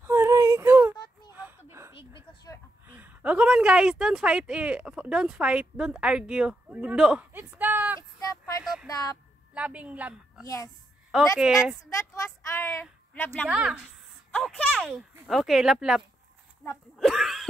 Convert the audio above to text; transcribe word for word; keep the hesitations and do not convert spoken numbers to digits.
Aray ko. Taught me how to be pig because you're a pig. Oh, come on guys, don't fight. Eh. Don't fight. Don't argue. Do. It's the It's the part of the loving love. Yes. Okay. That's, that's that was our love language. Okay. Okay, lap lap. Love.